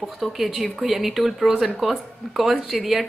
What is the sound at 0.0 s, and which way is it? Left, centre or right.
Speech, centre.